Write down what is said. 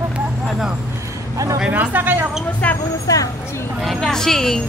Ano? Okay na? Ano, kumusta kayo? Kumusta? Kumusta? Ching. Ching.